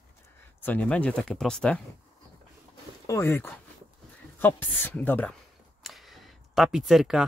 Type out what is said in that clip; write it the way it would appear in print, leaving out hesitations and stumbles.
Co nie będzie takie proste. Ojejku. Hops, dobra. Tapicerka.